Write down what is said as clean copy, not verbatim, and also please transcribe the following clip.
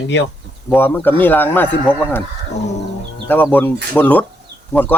เดียว บ่มันก็มีรางมา16ว่างั้น แต่ว่าบนหลุดงวดก่อน